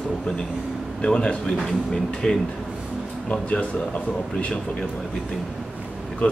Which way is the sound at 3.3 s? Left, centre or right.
Left.